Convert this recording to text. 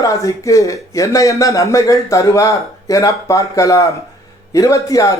ராசிக்கு என்ன என்ன நன்மைகள் தருவார் என பார்க்கலாம். 26.